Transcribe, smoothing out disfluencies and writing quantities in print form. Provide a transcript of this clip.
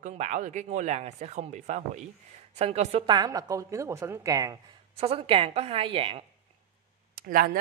Cơn bão thì cái ngôi làng này sẽ không bị phá hủy. Sang câu số 8 là câu kiến thức của so sánh càng. So sánh càng có hai dạng là.